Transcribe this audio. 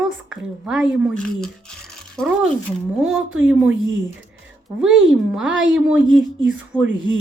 Розкриваємо їх, розмотуємо їх, виймаємо їх із фольги.